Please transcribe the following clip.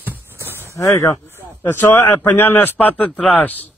There you go. É só apanhar nas patas de trás.